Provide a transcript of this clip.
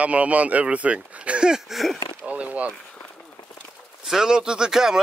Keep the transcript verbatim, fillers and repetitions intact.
Cameraman, everything. All in one. Say hello to the camera.